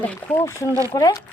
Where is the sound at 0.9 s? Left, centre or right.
Centre.